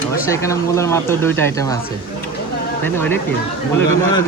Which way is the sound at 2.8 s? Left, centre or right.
Centre.